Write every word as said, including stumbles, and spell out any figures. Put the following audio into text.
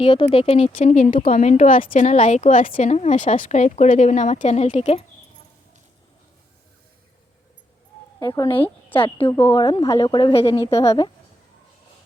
Video তো দেখে নিচ্ছেন, কিন্তু কমেন্টও আসছে না, লাইকও আসছে না। আর সাবস্ক্রাইব করে দেবেন আমার চ্যানেলটিকে। এখন এই চারটি উপকরণ ভালো করে ভেজে নিতে হবে।